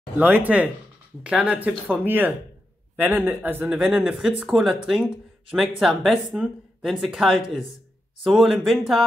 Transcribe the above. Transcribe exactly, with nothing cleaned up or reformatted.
Leute, ein kleiner Tipp von mir. Wenn ihr ne, also wenn ihr eine Fritz-Cola trinkt, schmeckt sie am besten, wenn sie kalt ist. Sowohl im Winter.